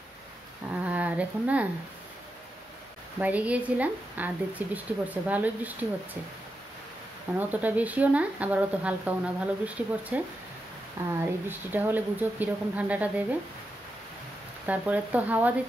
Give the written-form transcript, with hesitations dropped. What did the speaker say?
আর এখন না বাইরে গিয়েছিলাম আর দেখছি বৃষ্টি পড়ছে, ভালোই বৃষ্টি হচ্ছে, মানে অতটা বেশিও না আবার অত হালকাও না, ভালো বৃষ্টি পড়ছে। আর এই বৃষ্টিটা হলে বুঝো কীরকম ঠান্ডাটা দেবে। তারপরে তো হাওয়া দিচ্ছে।